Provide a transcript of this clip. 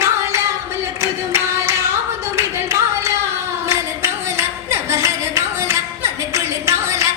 മാല മുല്ലപ്പുതുമാല മുതുമിതൾ മാല. മലർമാല നവഹരമാല മനക്കുളിർമാല.